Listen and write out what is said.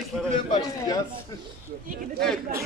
İkinciden başlayacağız. Evet.